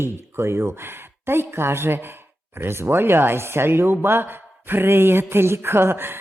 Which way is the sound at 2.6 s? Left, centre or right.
Right.